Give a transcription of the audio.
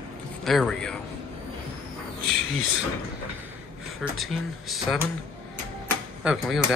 There we go. Jeez. 13, 7. Oh, can we go down?